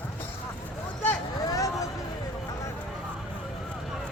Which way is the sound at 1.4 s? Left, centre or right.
Left.